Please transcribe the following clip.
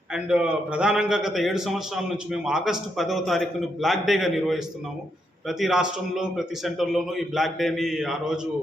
And ప్రధానంగా గత 7 సంవత్సరాల నుంచి మేము ఆగస్టు 10వ తారీఖును బ్లాక్ డేగా నిర్వహిస్తున్నాము. ప్రతి రాష్ట్రంలో, ప్రతి సెంటర్లోనూ ఈ బ్లాక్ డేని ఆ రోజు.